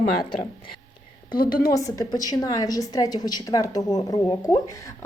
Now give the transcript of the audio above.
Плодоносити починає вже з 3-4 року.